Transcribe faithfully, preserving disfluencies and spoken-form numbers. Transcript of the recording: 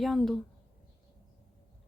Троянду.